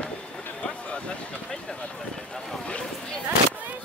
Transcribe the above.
バスは確か入んなかったんだよな。